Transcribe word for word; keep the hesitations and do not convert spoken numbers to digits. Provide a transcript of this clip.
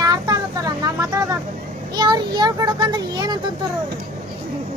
ಅರ್ಥ ಆಗುತ್ತಲ್ಲ ನಾ ಮಾತಾಡೋದ. ಏ ಅವ್ರಿಗೆ ಹೇಳ್ಕೊಡಕಂದ್ರೆ ಏನಂತಂತಾರ ಅವ್ರು.